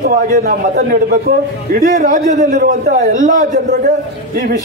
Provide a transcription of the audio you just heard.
ನಾವು ಮತ ನೀಡಬೇಕು. ಇಡೀ ರಾಜ್ಯದಲ್ಲಿರುವಂತಹ ಎಲ್ಲಾ ಜನರಿಗೆ ಈ ವಿಷಯ.